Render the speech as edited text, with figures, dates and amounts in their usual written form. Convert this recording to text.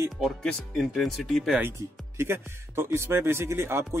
और किस इंटेंसिटी पे आएगी, ठीक है। तो इसमें बेसिकली आपको